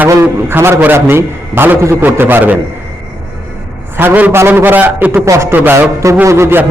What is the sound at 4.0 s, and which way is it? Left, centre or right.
A man's voice, right.